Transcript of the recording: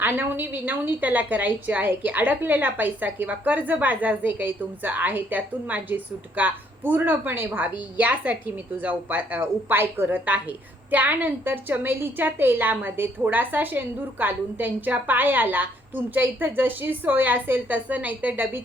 अनवणी विनवणी त्याला करायची आहे की अडकलेला पैसा किंवा कर्ज बाजार जे काही तुमचं आहे त्यातून माझी सुटका पूर्णपणे व्हावी यासाठी मी तुझा उपाय करत आहे. त्यानंतर चमेलीच्या तेलामध्ये थोडासा शेंदूर कालून त्यांच्या पायाला, तुमच्या इथं जशी सोय असेल तसं, नाही तर डबीत.